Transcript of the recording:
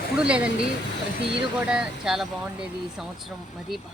ఎప్పుడూ లేదండి, ప్రతి ఇయర్ కూడా చాలా బాగుండేది. ఈ సంవత్సరం మరీ.